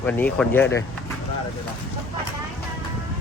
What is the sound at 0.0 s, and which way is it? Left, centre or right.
Speech, centre.